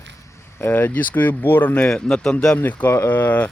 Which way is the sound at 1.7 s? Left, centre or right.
Centre.